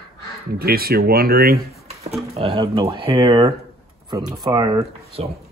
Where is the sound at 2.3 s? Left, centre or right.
Right.